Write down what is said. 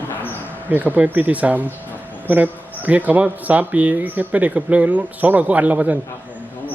เฮ็ดเข้าไปปีที่3เพิ่นเฮ็ดเข้ามา3 ปีเฮ็ดไปได้เกือบเลย200กว่าอันแล้วว่าซั่น ครับผม